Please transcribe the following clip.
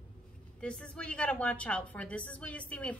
This is what you got to watch out for. This is what you see me